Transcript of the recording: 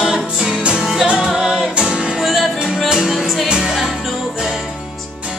To thrive. With every breath I take, I know that.